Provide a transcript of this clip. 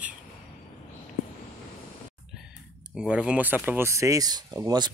Agora eu vou mostrar pra vocês algumas